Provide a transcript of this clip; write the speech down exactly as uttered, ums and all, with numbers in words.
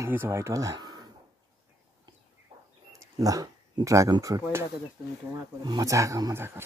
यो चाहिँ व्हाइटवाला। ल, dragon fruit. पहिलाको जस्तो मिठो उहाँको। मजाको मजाको।